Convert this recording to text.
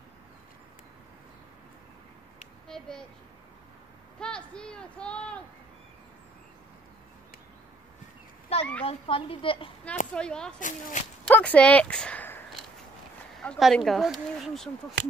Hey bitch. Can't see you at all. That didn't go as planned, did it? Now I throw your ass in, you know. Fuck's sakes. That didn't go. Good news and some fucking